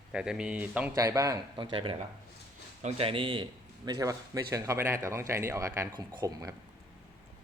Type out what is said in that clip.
แต่จะมีต้องใจบ้างต้องใจไปไหนละ ต้องใจนี่ไม่ใช่ว่าไม่เชิงเข้าไม่ได้แต่ต้องใจนี่ออกอาการขมๆครับ